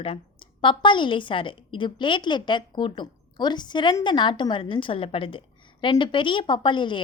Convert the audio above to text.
பப்பாளி இலை சாறு, இது பிளேட்லெட்டை கூட்டும் ஒரு சிறந்த நாட்டு மருந்துன்னு சொல்லப்படுது. 2 பெரிய பப்பாளி இலையை.